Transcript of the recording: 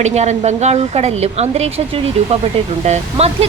പടിഞ്ഞാറൻ ബംഗാൾ ഉൾക്കടലിലും അന്തരീക്ഷ ചുഴി രൂപപ്പെട്ടിട്ടുണ്ട്. മധ്യ